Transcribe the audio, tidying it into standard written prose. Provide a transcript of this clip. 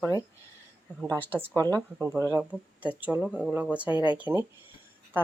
পরে এখন বাস টাস করলাম, এখন ভরে রাখবো। তা চলো এগুলো গোছাই রাখে নিই।